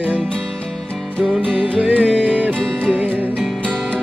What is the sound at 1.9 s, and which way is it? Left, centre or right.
Music, right.